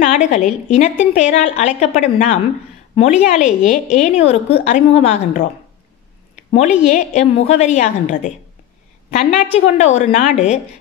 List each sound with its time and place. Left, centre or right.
0.0 s a woman's voice: left
6.9 s speech: left